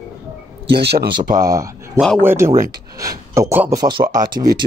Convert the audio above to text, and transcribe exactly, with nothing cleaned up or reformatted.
Yɛnhyɛ no nso paa. Waa wedding ring, ɛkwan bɛfa so activate.